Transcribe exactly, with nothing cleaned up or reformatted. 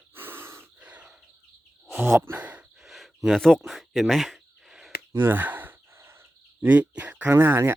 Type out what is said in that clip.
หอบ เหงื่อซกเห็นไหม เหงื่อ นี่ข้างหน้าเนี่ย